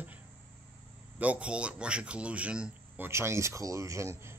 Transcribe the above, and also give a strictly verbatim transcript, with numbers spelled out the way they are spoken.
They'll call it Russian collusion or Chinese collusion.